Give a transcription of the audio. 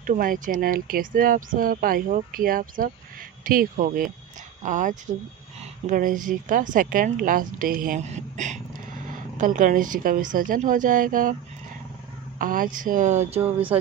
To my channel. कैसे हो आप सब? I hope कि आप सब ठीक होंगे। आज गणेश जी का second last day है। कल गणेश जी का विसर्जन हो जाएगा। आज जो विसर्जन।